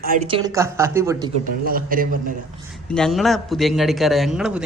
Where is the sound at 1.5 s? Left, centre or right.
Right.